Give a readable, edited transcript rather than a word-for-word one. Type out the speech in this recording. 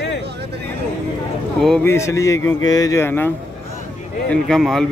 वो भी इसलिए क्योंकि जो है ना इनका माल।